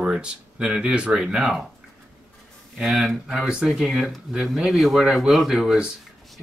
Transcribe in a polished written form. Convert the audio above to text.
Than it is right now. And I was thinking that maybe what I will do is